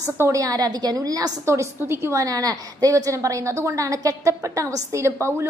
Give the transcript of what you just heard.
ഉല്ലാസത്തോടെ ആരാധിക്കാൻ, ഉല്ലാസത്തോടെ സ്തുതിക്കുവാനാണ് ദൈവവചനം പറയുന്നത്. അതുകൊണ്ടാണ് കെട്ടപ്പെട്ട അവസ്ഥയിലും പൗലോസ്